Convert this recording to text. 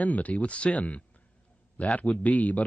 Enmity with sin. That would be but